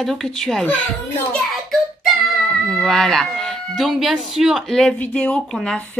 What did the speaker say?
Que tu as eu. Non. Voilà. Donc, bien sûr, les vidéos qu'on a fait.